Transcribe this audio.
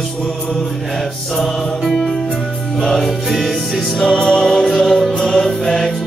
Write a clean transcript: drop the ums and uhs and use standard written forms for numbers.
Would have sung, but this is not a perfect.